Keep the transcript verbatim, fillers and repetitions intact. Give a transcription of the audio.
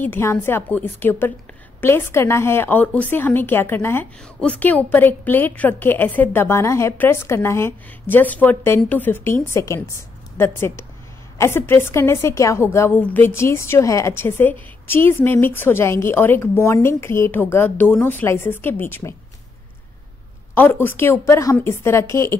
ध्यान से आपको इसके ऊपर प्लेस करना है और उसे हमें क्या करना है, उसके ऊपर एक प्लेट रख के ऐसे दबाना है, प्रेस करना है just for ten to fifteen seconds, that's it. ऐसे प्रेस करने से क्या होगा, वो वेजीज जो है अच्छे से चीज में मिक्स हो जाएंगी और एक बॉन्डिंग क्रिएट होगा दोनों स्लाइसेस के बीच में। और उसके ऊपर हम इस तरह के एक